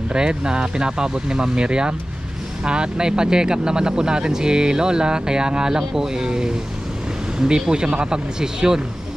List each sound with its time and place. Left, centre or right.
0.1 s speech: right